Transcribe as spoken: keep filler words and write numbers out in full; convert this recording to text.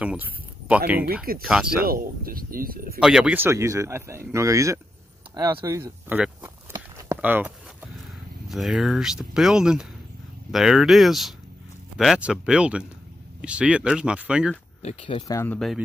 Someone's fucking I mean, we could casa. Still just use it. If Oh yeah, we can still use it. I think. You wanna go use it? Yeah, let's go use it. Okay. Oh. There's the building. There it is. That's a building. You see it? There's my finger. They, they found the baby.